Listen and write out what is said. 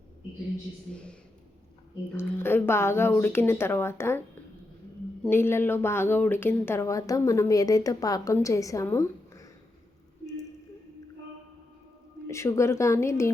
అవి బాగా ఉడికిన తర్వాత, నీళ్ళల్లో బాగా ఉడికిన తర్వాత మనం ఏదైతే పాకం చేసామో షుగర్ కానీ.